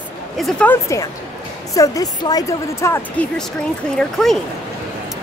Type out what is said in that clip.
Is a phone stand. So this slides over the top to keep your screen cleaner clean.